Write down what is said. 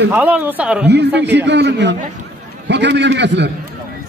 Halol bo'lsa 100 ming cheki olingan. Hokimiga berasizlar.